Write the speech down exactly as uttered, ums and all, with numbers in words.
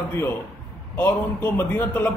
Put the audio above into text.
दी हो और उनको मदीना तलब।